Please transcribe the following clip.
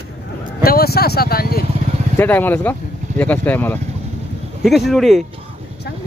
तेव्हा सहा सात आणली. त्या टायमालाच का? एकाच टायमाला. ही कशी जोडी आहे? चांगली.